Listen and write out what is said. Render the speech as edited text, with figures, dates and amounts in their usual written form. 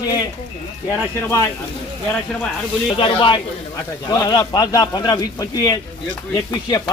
1300 रुपये, 1300 रुपये, हरगुली 1000 रुपये, 2000, 5, 10, 15, 20, 25, 2100.